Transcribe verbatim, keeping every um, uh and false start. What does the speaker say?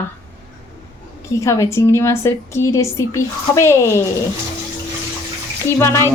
কি খাবে? চিংড়ি মাছের কি রেসিপি হবে? কি বানাই?